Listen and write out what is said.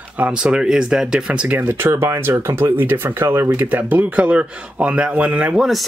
So there is that difference. Again, the turbines are a completely different color. We get that blue color on that one. And I want to say